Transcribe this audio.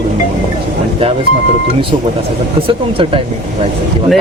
निघून यायची, पण त्यावेळेस मात्र तुम्ही सोबत असायचं. कसं तुमचं टायमिंग ठरवायचं किंवा? नाही.